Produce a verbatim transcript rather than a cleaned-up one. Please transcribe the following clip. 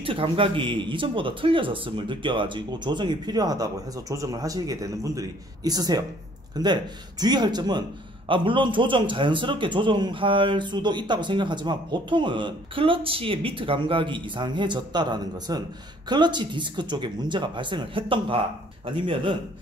미트 감각이 이전보다 틀려졌음을 느껴가지고 조정이 필요하다고 해서 조정을 하시게 되는 분들이 있으세요. 근데 주의할 점은, 아, 물론 조정 자연스럽게 조정할 수도 있다고 생각하지만 보통은 클러치의 미트 감각이 이상해졌다라는 것은 클러치 디스크 쪽에 문제가 발생을 했던가 아니면은